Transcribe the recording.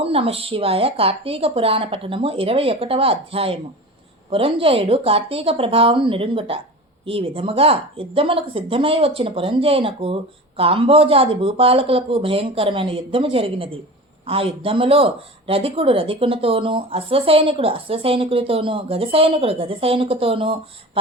ఓం నమః శివాయ. కార్తీక పురాణ పఠనము 21వ అధ్యాయము. పురంజయుడు కార్తీక ప్రభావం నిరుంగుట. ఈ విధముగా యుద్ధమునకు సిద్ధమై వచ్చిన పురంజయునకు కాంభోజాది భూపాలకులకు భయంకరమైన యుద్ధము జరిగినది. ఆ యుద్ధములో రధికుడు రధికునితోనూ, అశ్వసైనికుడు అశ్వసైనికునితోనూ, గజసైనికుడు గజసైనికుతోనూ.